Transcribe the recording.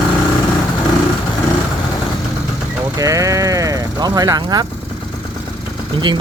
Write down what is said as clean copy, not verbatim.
โอเค ลองถอยหลังครับ จริงๆ